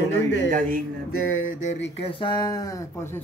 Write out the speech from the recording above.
Una vivienda digna. De riqueza.